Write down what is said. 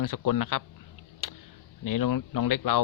องสกลนะครับ นี่น้องเล็กเรา